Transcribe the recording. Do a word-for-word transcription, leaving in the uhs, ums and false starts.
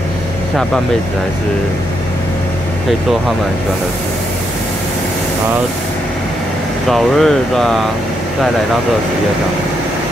下半辈子还是可以做他们喜欢的事，然后早日的再来到这个世界上。